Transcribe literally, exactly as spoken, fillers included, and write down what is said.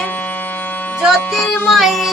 জ্যোতির্ময়।